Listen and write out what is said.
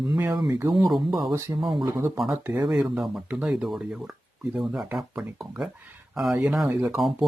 உண்மையாகவே மிகவும் ரொம்ப அவசியமாக உங்களுக்கு வந்து பண தேவை இருந்தால் மட்டும்தான் இதை வந்து அடாப்ட் பண்ணிக்கோங்க. ஏன்னா இதில் காம்பவுண்ட்.